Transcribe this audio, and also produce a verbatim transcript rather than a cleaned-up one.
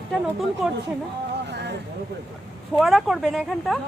এটা নতুন করছে না, ফোয়ারা করবে না এখানটা?